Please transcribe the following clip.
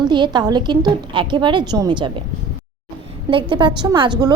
দিয়ে, তাহলে কিন্তু একেবারে জমে যাবে। দেখতে পাচ্ছ মাছগুলো।